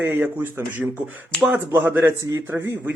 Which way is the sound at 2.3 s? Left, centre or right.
Right.